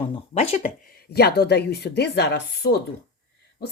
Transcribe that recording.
Воно, бачите, я додаю сюди зараз соду. Ну,